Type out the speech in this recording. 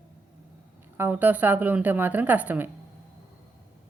Out of స్టాక్లో ఉంటే మాత్రం కష్టమే.